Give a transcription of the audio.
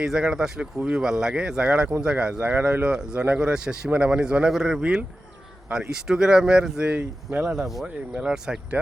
এই জায়গাটা আসলে খুবই ভালো লাগে। জায়গাটা কোন জায়গা? জায়গাটা হইলো জয়নগরের শেষ সীমানা, মানে জয়নগরের বিল আর ইষ্টগ্রামের যে মেলাটা বয়, এই মেলার সাইডটা।